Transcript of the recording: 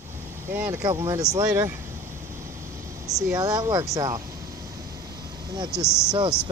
And a couple minutes later, see how that works out. Isn't that just so